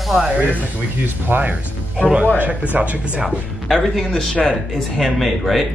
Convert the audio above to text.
Pliers. Wait a second, we can use pliers. Hold on, check this out, check this out. Everything in the shed is handmade, right?